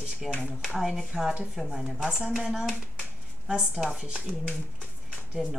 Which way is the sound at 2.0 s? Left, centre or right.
Centre.